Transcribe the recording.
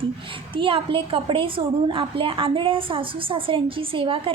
ती आपले कपडे सोडून आपल्या आंधळ्या सासू सासऱ्यांची सेवा.